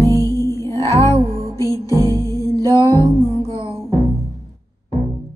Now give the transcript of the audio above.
Me, I will be dead long ago.